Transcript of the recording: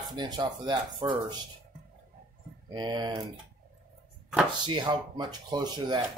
An inch off of that first and see how much closer that